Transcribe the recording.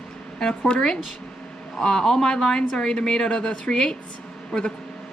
and a 1/4 inch. All my lines are either made out of the 3/8 or the